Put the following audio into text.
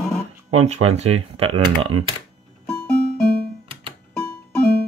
120, better than nothing.